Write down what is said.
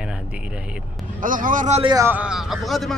Haddii Ilaahay idmo. Ada xoogaa raalliga Cabdiqaadir.